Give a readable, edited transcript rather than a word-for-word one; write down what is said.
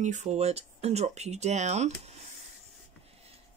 You forward and drop you down.